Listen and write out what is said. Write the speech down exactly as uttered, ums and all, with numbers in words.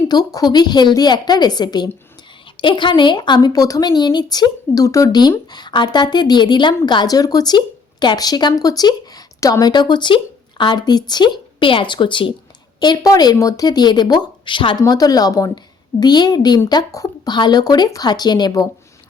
কিন্তু খুবই হেলদি একটা রেসিপি। এখানে আমি প্রথমে নিয়ে নিচ্ছি দুটো ডিম, আর তাতে দিয়ে দিলাম গাজর কুচি, ক্যাপসিকাম কুচি, টমেটো কুচি আর দিচ্ছি পেঁয়াজ কুচি। এরপর এর মধ্যে দিয়ে দেব স্বাদ মতো লবণ। দিয়ে ডিমটা খুব ভালো করে ফাটিয়ে নেব।